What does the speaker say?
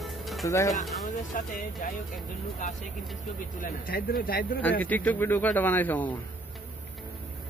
তো যাই হোক, আমাদের সাথে যাই হোক একজন লোক আসে কিন্তু ছবি তুলে না। আমি টিকটক ভিডিও কয়টা বানাইছো মামা?